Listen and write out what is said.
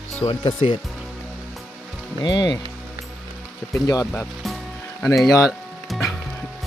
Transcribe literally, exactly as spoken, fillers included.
สวนเกษตร นี่ จะเป็นยอดแบบ อันนี้ยอด